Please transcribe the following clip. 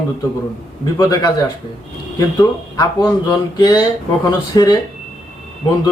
বন্ধুত্ব করুন, বিপদে কাজে আসবে। কিন্তু আপন জনকে কখনো ছেড়ে বন্ধু।